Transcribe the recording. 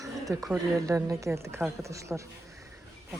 Dekor yerlerine geldik arkadaşlar.